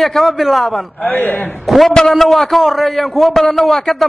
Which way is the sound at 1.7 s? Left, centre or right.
Centre.